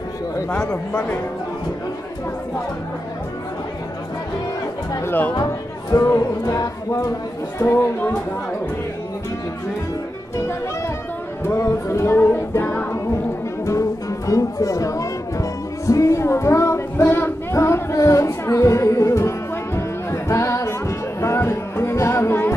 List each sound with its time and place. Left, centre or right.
0.5 s speech: centre
5.3 s speech: left
7.5 s music: left
11.4 s music: left
13.7 s speech: left
15.9 s female singing: left